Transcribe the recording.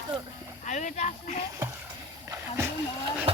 আৰু এটা আছিলে।